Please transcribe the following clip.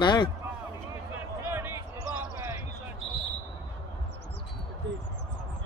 Now.